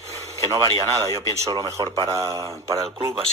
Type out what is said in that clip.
Que no varía nada, yo pienso lo mejor para el club. Así.